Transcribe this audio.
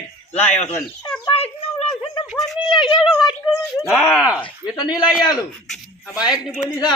લાયો છે ને. બાઈક નો લાવશે તો ફોન નહીં લઈ આલો, વાત કરું છું. હા, એ તો નહીં લાવી આલું. આ બાઈક ની બોલી છે.